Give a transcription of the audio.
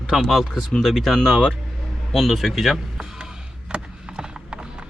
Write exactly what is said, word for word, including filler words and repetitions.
Tam alt kısmında bir tane daha var. Onu da sökeceğim.